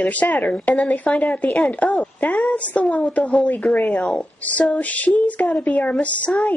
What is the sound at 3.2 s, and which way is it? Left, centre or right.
A woman's voice, centre.